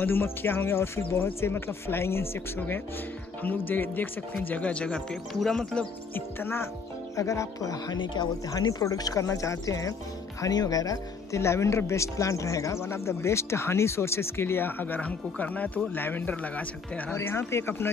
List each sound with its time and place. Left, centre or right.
0.0 s speech: left; by 5.9 s centre
6.1 s speech: left
7.2 s speech: left
8.5 s speech: left
10.5 s speech: left
11.4 s speech: left
17.1 s speech: left